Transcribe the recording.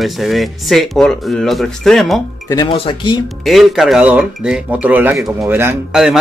USB-C por el otro extremo. Tenemos aquí el cargador de Motorola, que como verán, además